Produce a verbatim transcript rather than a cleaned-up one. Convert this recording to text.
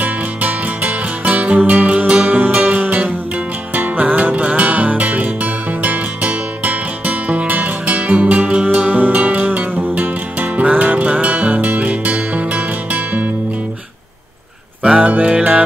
Ooh, Mama Africa. Ooh, Mama Africa. Favela.